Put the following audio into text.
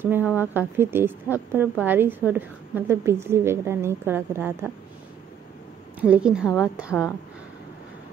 में हवा काफ़ी तेज़ था, पर बारिश और मतलब बिजली वगैरह नहीं कड़क रहा था, लेकिन हवा था।